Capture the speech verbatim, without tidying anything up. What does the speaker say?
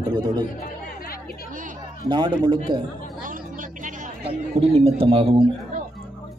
கொள்வதோடு நாடு முழுக்க குடி நிமித்தமாகவும்.